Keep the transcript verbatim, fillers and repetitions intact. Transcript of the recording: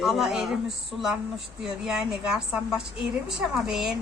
Ala erimiş sulanmış diyor. Yani garsanbaş erimiş ama beğen.